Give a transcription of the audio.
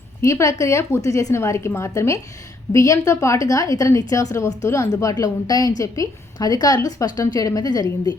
ఈ ప్రక్రియ పూర్తి చేసిన వారికి మాత్రమే బియ్యంతో పాటుగా ఇతర నిత్యావసర వస్తువులు అందుబాటులో ఉంటాయని చెప్పి అధికారులు స్పష్టం చేయడం అయితే జరిగింది.